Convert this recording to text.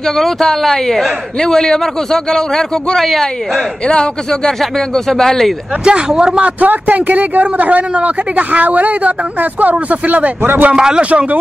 Gogol u taallaaye, nin weliba markuu soo galo reerku gurayaaye, Ilaahu ka soo gaar shacbigan gowsa bahallayda. Jah, war maa toogtan keliya gabar madaxweyne nolol ka dhiga, xaawalaydoo dhan ha isku aruurisa fillade. War abwaan macallashoonka.